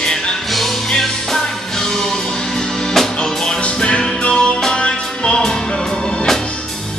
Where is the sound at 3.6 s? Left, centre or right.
Left.